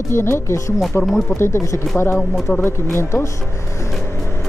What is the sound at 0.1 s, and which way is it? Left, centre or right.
A woman's voice, left.